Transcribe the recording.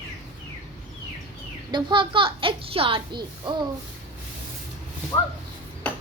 เดี๋ยวพ่อก็เอ็กช็อตอีก โอ้